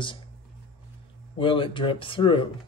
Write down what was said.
Will it drip through?